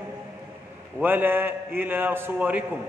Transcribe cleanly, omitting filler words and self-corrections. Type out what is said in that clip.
ولا إلى صوركم.